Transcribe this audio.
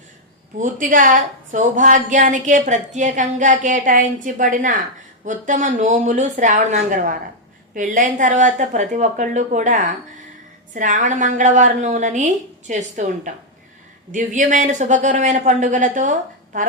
పూర్తిగా సౌభాగ్యానికే ప్రత్యేకంగా కేటాయించబడిన ఉత్తమ నోములు శ్రావణ మంగళవారం. పెళ్ళైన తర్వాత ప్రతి ఒక్కళ్ళు కూడా శ్రావణ మంగళవారం నోములని చేస్తూ ఉంటాం. దివ్యమైన శుభకరమైన పండుగలతో.